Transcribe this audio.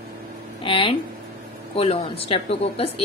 and colon, Streptococcus.